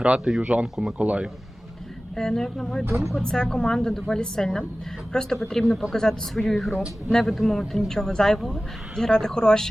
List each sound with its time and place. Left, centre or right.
0.0 s speech: centre
2.1 s a man's voice: centre